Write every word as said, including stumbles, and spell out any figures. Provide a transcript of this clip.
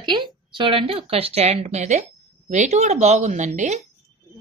చూడండి, ఒక స్టాండ్ మీదే వెయిట్ కూడా బాగుందండి.